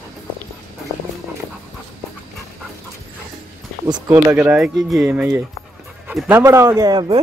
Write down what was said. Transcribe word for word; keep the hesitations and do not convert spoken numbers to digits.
उसको लग रहा है कि गेम है ये। इतना बड़ा हो गया है अब।